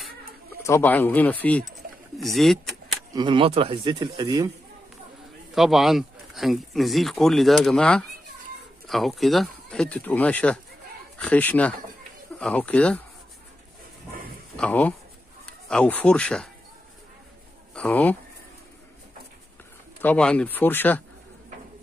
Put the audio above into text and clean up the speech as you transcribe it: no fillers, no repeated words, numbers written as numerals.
طبعا وهنا في زيت من مطرح الزيت القديم. طبعا هنزيل كل ده يا جماعة اهو كده، حتة قماشة خشنة اهو كده اهو، أو فرشة اهو. طبعا الفرشة.